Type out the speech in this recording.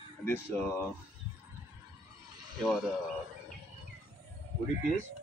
This your ODPS.